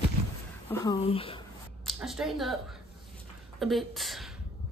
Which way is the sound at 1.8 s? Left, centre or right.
Centre.